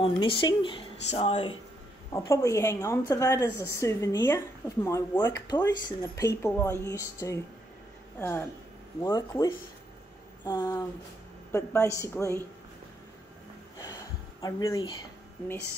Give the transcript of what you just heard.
Missing, so I'll probably hang on to that as a souvenir of my workplace and the people I used to work with. But basically, I really miss.